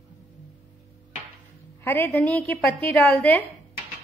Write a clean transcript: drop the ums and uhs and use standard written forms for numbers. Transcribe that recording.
हरे धनिए की पत्ती डाल दें।